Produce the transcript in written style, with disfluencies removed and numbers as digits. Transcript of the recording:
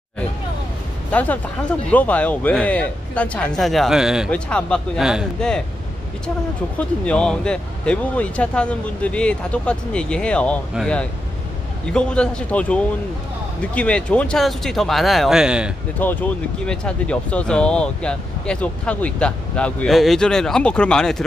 다른 사람 다 항상 물어봐요. 왜 딴 차 안 사냐, 왜 차 안 바꾸냐 하는데 이 차가 그냥 좋거든요. 근데 대부분 이 차 타는 분들이 다 똑같은 얘기 해요. 그냥 이거보다 사실 더 좋은 느낌의 좋은 차는 솔직히 더 많아요. 근데 더 좋은 느낌의 차들이 없어서 그냥 계속 타고 있다라고요. 예전에는 한번 그러면 안에 들어.